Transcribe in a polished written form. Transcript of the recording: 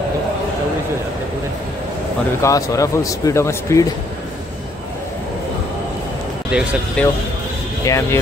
24 हो जाते पूरे। और विकास हो रहा है फुल स्पीडों में स्पीड, देख सकते हो। ये MG।